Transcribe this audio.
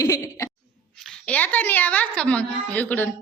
येता नाही या बर का मग इकडून.